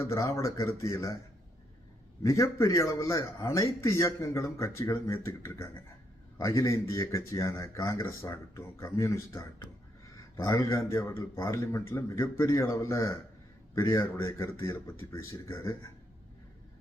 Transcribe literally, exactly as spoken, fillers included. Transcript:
திராவிட கருத்தியலை மிகப்பெரிய அளவில் அனைத்து இயக்கங்களும் கட்சிகளும் ஏற்றுக்கிட்டு இருக்காங்க. அகில இந்திய கட்சியான காங்கிரஸ் ஆகட்டும், கம்யூனிஸ்ட் ஆகட்டும், ராகுல் காந்தி அவர்கள் பார்லிமெண்ட்ல மிகப்பெரிய அளவில் பெரியாருடைய கருத்தியலை பற்றி பேசியிருக்காரு.